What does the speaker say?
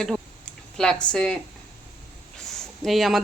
ফ্লাক্সে এই আমার।